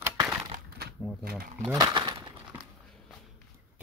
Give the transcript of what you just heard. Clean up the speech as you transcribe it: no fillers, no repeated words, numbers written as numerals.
Вот она, да.